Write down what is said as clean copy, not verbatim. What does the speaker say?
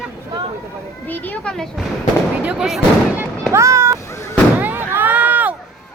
Video করলে। Video করছি।